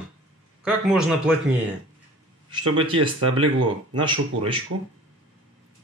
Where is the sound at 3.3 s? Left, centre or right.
Right.